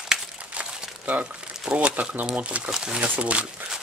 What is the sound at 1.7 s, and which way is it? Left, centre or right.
Speech, right.